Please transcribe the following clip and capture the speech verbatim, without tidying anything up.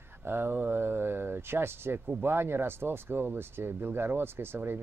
э, часть Кубани, Ростовской области, Белгородской современной.